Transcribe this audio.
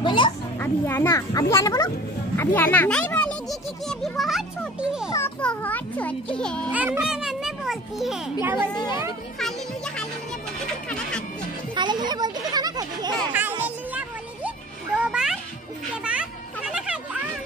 बोलो अभियाना, अभियाना बोलो, अभियाना। नहीं बोलेगी क्योंकि अभी बहुत छोटी है। बहुत छोटी है। अम्मा मम्मा बोलती है। क्या बोलती है? हालेलुया हालेलुया बोलती है, फिर खाना खाती है। हालेलुया बोलती है, खाना खाती है। हालेलुया बोलेगी दो बार, उसके बाद खाना खाती है।